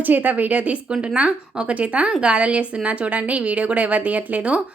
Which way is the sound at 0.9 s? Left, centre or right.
Centre.